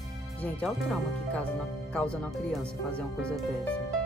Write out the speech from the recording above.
Gente, olha o trauma que causa na criança fazer uma coisa dessa.